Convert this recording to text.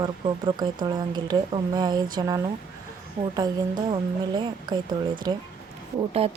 ಒಬ್ಬರು ಕೈ ತೊಳೆಯಂಗಿಲ್ಲ ರೀ. ಒಮ್ಮೆ ಐದು ಜನನು ಊಟ ಆಗಿಂದ ಒಮ್ಮೆಲೆ ಕೈ ತೊಳೆದ್ರಿ. ಊಟ.